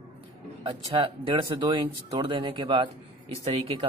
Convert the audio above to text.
अच्छा, 1.5 से 2 इंच तोड़ देने के बाद इस तरीके का।